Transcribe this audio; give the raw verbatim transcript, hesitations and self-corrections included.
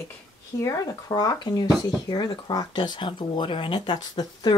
Here, the crock, and you see here, the crock does have the water in it. That's the third.